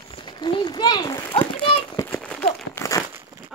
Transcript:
Nu zijn we op reis. Go.